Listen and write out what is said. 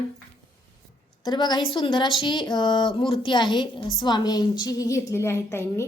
तर बघा, ही सुंदर अशी मूर्ती आहे स्वामी आईंची, ही घेतलेली आहे ताईंनी.